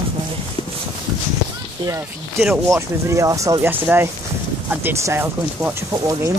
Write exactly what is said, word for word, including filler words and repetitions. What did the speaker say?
Yeah, if you didn't watch my video I saw yesterday, I did say I was going to watch a football game.